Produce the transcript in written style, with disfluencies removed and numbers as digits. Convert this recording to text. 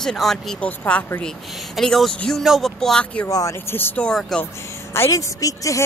On people's property. And he goes, you know what block you're on. It's historical. I didn't speak to him.